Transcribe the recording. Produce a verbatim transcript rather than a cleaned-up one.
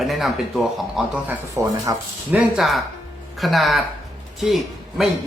แนะนำเป็นตัวของ Alto Saxophone นะครับ เนื่องจากขนาดที่ไม่